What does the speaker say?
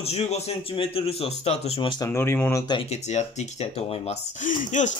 15センチメートル走スタートしました。乗り物対決やっていきたいと思います。よし。